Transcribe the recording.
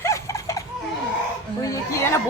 ওই যে কি যেন।